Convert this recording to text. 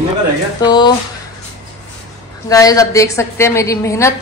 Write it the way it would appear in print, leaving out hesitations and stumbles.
तो गाइस आप देख सकते हैं मेरी मेहनत।